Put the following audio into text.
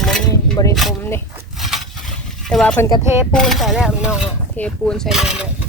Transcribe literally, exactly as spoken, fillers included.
บ่มีบ่ได้ถมเด้ แต่ว่าเพิ่นก็เทปูนใส่แล้วพี่น้องเนาะเทปูนใส่แน่แล้ว